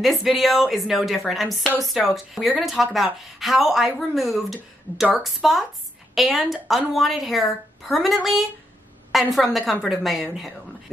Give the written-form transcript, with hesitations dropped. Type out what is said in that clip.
This video is no different. I'm so stoked. We are gonna talk about how I removed dark spots and unwanted hair permanently and from the comfort of my own home.